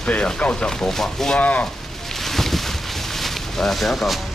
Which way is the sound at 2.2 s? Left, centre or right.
Centre.